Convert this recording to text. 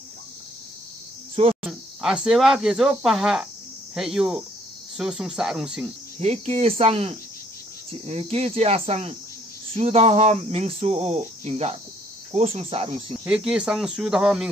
So asewa kejokpaha heyo sosung sarungsing. Heke sang, heke che asang sudaha mingso o ingga kosung sarungsing. Heke sang sudaha ming.